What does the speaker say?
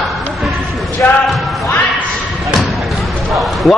Job.